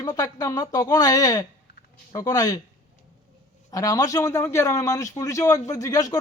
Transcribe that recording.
থাকতাম না, তখন আয়ে। আর আমার সম্বন্ধে আমার গ্রামের মানুষ পুলিশেও একবার জিজ্ঞাসা।